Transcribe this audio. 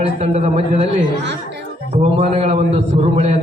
ತಂಡದ ಮಧ್ಯದಲ್ಲಿ ಬಹುಮಾನಗಳ ಒಂದು ಸುರುಮಳೆ.